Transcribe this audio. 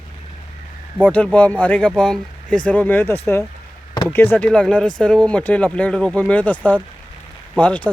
Bottle palm, areca palm हे सर्व मिळत असतं. बुकेसाठी लागणारं सर्व मटेरियल आपल्याकडे रोपं मिळत असतात महाराष्ट्रात.